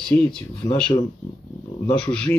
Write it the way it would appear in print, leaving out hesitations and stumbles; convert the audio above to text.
Сеять в нашу жизнь.